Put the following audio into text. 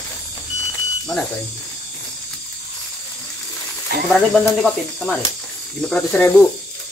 Mana tuh? Yang seberapa duit bantuan di Covid kemarin? 600.000.